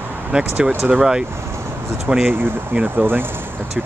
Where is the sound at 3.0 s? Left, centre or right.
Right.